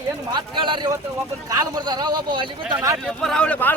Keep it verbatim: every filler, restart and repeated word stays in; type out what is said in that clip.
ಏನು ಮಾತು ಕೇಳಾರ? ಇವತ್ತು ಒಬ್ಬನ ಕಾಲು ಮುರಿದಾರ, ಒಬ್ಬ ಅಲ್ಲಿ ಬಿಟ್ಟ ಟಿಪ್ಪರ್ ಹಾವಳಿ ಭಾಳ.